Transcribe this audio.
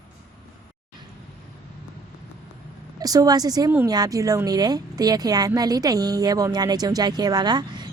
အဆိုပါစစ်ဆေးမှုများပြုလုပ်နေတဲ့သရက်ခရိုင်အမှတ်၄တပ်ရင်းရဲဘော်များနဲ့ကြုံကြိုက်ခဲ့ပါက။